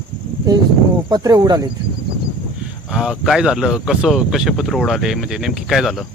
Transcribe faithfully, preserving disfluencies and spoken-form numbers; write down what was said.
ते पत्रे उडालेत. अ, काय झालं, कसं कसे पत्र उडाले, म्हणजे नेमकी काय झालं?